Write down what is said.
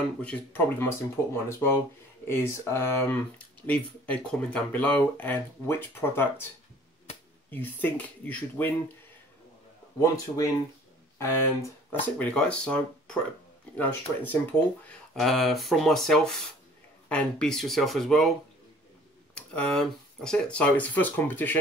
Which is probably the most important one as well, is leave a comment down below and which product you think you should win, want to win, and that's it really, guys. So, you know, straight and simple from myself and BeastYourself as well. That's it. So it's the first competition.